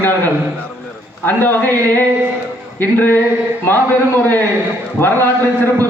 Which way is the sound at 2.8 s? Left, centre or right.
Left.